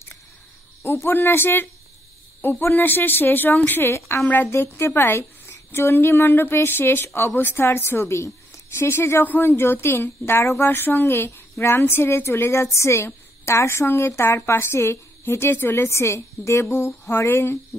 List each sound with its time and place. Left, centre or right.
0.8 s a woman's voice: left